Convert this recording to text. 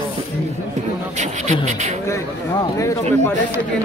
Ok. Negro, me parece que